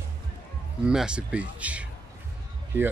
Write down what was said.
Massive beach here.